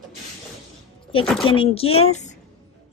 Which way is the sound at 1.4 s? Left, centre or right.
Left.